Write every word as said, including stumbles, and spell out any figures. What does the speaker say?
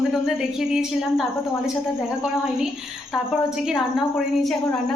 টন্ধে দেখিয়ে দিয়েছিলাম, তারপর তোমাদের সাথে আর দেখা করা হয়নি। তারপর হচ্ছে কি রান্নাও করে নিয়েছি, এখন রান্না।